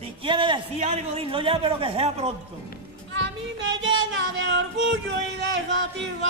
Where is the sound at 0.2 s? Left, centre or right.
Centre.